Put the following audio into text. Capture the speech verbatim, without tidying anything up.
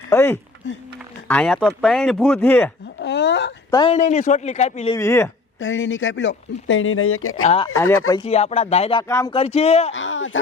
અય, અહીંયા તો ત્રણ ભૂત છે, ત્રણેયની સોટલી કાપી લેવી છે. ત્રણેયની કાપી લો, ત્રણેયને એક એક. હા, અને પછી આપણા દાયરા કામ કરશે. આ.